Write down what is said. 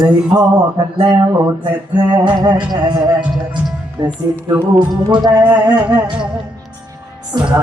ได้พ้อกันแล้วแท้ๆ แต่สิดูแล ส